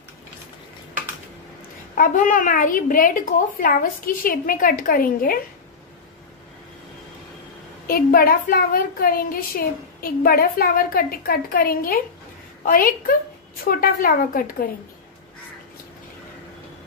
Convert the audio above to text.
अब हम हमारी ब्रेड को फ्लावर्स की शेप में कट करेंगे। एक बड़ा फ्लावर करेंगे शेप, एक बड़ा फ्लावर कट करेंगे और एक छोटा फ्लावर कट करेंगे।